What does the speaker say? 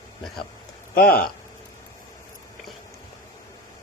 นะครับ ก็